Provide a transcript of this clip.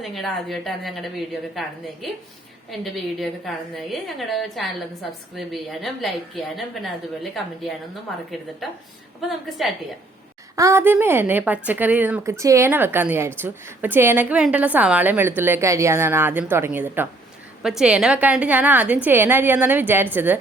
നിങ്ങളുടെ ആദ്യമായിട്ടാണ് ഞങ്ങളുടെ വീഡിയോ ഒക്കെ കാണുന്നതെങ്കിൽ, എന്റെ വീഡിയോ ഒക്കെ കാണുന്നതെങ്കിൽ ഞങ്ങളുടെ ചാനലൊന്ന് സബ്സ്ക്രൈബ് ചെയ്യാനും ലൈക്ക് ചെയ്യാനും പിന്നെ അതുപോലെ കമൻറ്റ് ചെയ്യാനൊന്നും മറക്കരുത് കേട്ടോ. അപ്പോൾ നമുക്ക് സ്റ്റാർട്ട് ചെയ്യാം. ആദ്യമേ തന്നെ പച്ചക്കറി നമുക്ക് ചേന വെക്കാമെന്ന് വിചാരിച്ചു. അപ്പോൾ ചേനയ്ക്ക് വേണ്ടിയുള്ള സവാളയും വെളുത്തുള്ളിയൊക്കെ അരിയാന്നാണ് ആദ്യം തുടങ്ങിയത് കേട്ടോ. അപ്പോൾ ചേന വെക്കാനായിട്ട് ഞാൻ ആദ്യം ചേന അരിയാന്നാണ് വിചാരിച്ചത്.